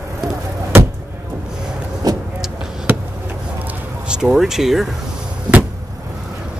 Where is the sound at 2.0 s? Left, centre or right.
Right.